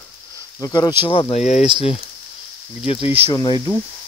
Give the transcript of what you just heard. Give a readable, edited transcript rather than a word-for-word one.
Ну, короче, ладно, я если где-то еще найду.